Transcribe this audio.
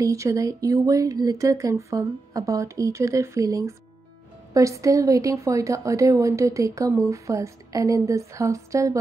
Each other, you were little confirmed about each other's feelings, but still waiting for the other one to take a move first. And in this hostile